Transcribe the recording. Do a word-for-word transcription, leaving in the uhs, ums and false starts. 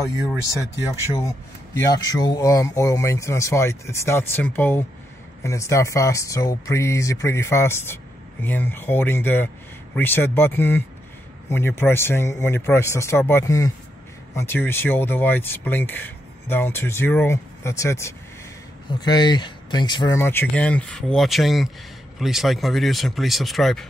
You reset the actual the actual um, oil maintenance light. It's that simple and it's that fast. So pretty easy, pretty fast. Again, holding the reset button when you're pressing when you press the start button until you see all the lights blink down to zero. That's it. Okay, thanks very much again for watching. Please like my videos and please subscribe.